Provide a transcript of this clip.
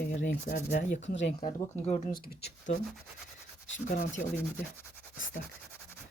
Renklerde, yakın renklerde. Bakın gördüğünüz gibi çıktı. Şimdi garanti alayım bir de ıslak.